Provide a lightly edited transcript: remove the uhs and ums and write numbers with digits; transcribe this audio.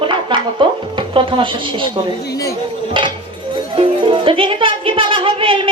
করে আপনার মতো প্রথম আসর শেষ করে। তো যেহেতু আজকে পালা হবে।